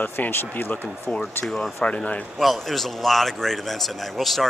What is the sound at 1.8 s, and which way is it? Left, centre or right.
Speech, left.